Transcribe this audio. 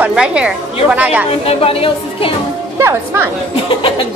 One right here. Your the one I got. Nobody else's camera? No, it's mine.